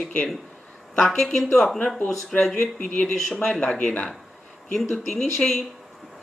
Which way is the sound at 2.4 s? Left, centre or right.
Centre.